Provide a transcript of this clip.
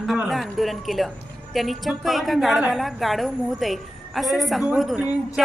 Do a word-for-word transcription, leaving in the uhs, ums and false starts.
आपलं आंदोलन केलं. त्यांनी चक्क एका गाढवाला गाढव महोदय असं संबोधून.